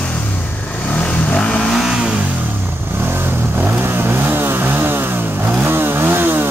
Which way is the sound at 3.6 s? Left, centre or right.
Right.